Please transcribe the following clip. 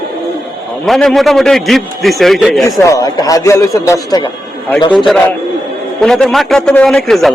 মানে মোটামুটি গিফট দিছে ওইটাই। দিছে, একটা হাদিয়া লইছে 10 টাকা। আর 10 টাকা। ওনাদের মাকড়া তো ভাই অনেক রেজাল্ট।